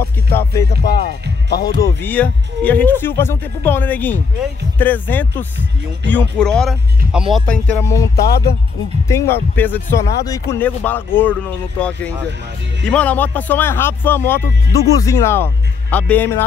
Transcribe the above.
Que tá feita pra rodovia. E a gente conseguiu fazer um tempo bom, né, neguinho? 301 por hora. A moto tá inteira montada, tem um peso adicionado e com o nego bala gordo no toque ainda. E, mano, a moto passou mais rápido, foi a moto do Guzinho lá, ó. A BM lá.